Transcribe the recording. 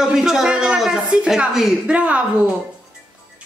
Il trofeo della classifica. È qui. Bravo.